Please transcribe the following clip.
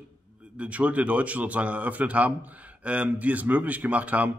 Den Schuld der Deutschen sozusagen eröffnet haben, die es möglich gemacht haben.